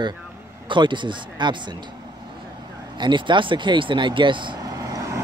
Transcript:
Coitus is absent. And if that's the case, then I guess